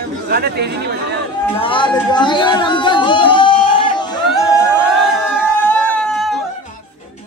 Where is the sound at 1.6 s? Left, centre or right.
Centre.